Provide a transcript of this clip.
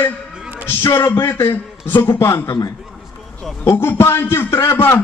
Що робити з окупантами? Окупантів треба.